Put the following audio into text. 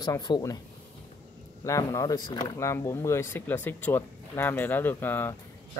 Sang phụ này. Lam của nó được sử dụng lam 40, xích là xích chuột. Lam này đã được.